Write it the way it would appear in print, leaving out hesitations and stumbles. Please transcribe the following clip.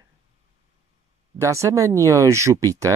De asemenea, Jupiter.